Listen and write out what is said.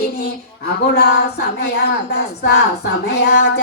അകുള സമയാന്തസ്ഥ സമയാ.